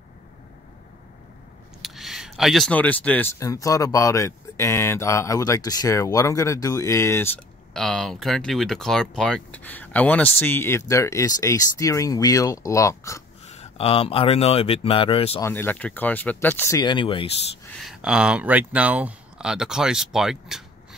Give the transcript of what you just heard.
I just noticed this and thought about it, and I would like to share. What I'm gonna do is, currently with the car parked, I want to see if there is a steering wheel lock. I don't know if it matters on electric cars, but let's see anyways. Right now, the car is parked.